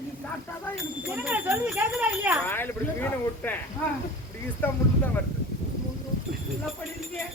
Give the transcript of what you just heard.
நீ சாப்பிட்டாதான் எனக்கு. என்னங்க சொல்லுங்க, கேக்குதா இல்லையா? வாயில இப்படி மீனை விட்டேன், இப்படி இஷ்டம் முள்ளு தான் வருது. நல்லா பண்ணிருக்கீங்க.